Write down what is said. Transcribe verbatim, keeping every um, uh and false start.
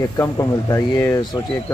ये कम को मिलता है। ये सोचिए।